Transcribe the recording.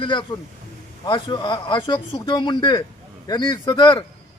असून अशोक सुखदेव मुंडे यांनी सदर.